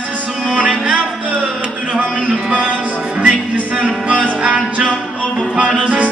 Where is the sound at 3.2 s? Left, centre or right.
Right.